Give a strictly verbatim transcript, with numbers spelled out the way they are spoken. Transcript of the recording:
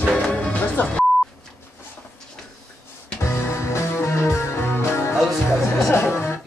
Weź cofnij. Ale czekajcie, jeszcze.